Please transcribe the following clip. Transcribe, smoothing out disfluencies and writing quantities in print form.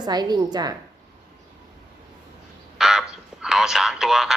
สายวิ่งจ้ะ ครับ เอาสามตัวคร